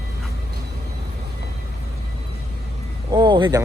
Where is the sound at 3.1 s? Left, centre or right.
Centre.